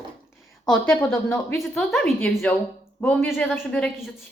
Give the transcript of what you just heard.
O, te podobno, wiecie co, Dawid je wziął, bo on wie, że ja zawsze biorę jakiś.